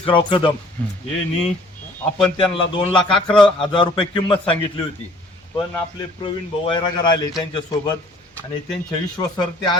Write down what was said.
राव कदम यांनी आपण त्यांना 2,11,000 रुपये किंमत सांगितली होती, पण आपले प्रवीण भाऊ वैरागर आले त्यांच्यासोबत आणि त्यांच्या विश्वासावर ते.